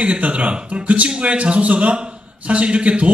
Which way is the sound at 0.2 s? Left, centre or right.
Right.